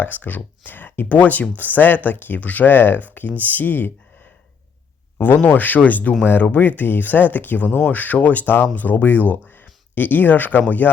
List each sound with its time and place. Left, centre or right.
0.0 s speech: left
1.0 s speech: left
5.1 s speech: left
5.4 s speech: left